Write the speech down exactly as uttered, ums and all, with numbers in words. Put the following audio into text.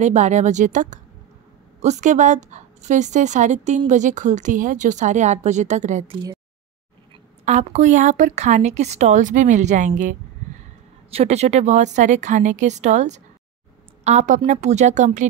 बारह बजे तक। उसके बाद फिर से साढ़े तीन बजे खुलती है, जो साढ़े आठ बजे तक रहती है। आपको यहाँ पर खाने के स्टॉल्स भी मिल जाएंगे, छोटे छोटे बहुत सारे खाने के स्टॉल्स। आप अपना पूजा कंप्लीट।